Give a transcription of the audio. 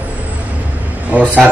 और साथ।